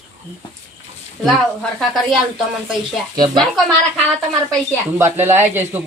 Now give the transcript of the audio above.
લાવ, હરખા કરી આલું તમને પૈસા. કે નહીં કોઈ મારા ખાવા તમારા પૈસા. तुम बाटले लाए क्या इसको?